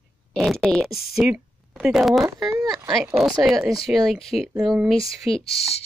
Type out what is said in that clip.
And a Supergirl one. I also got this really cute little Misfits.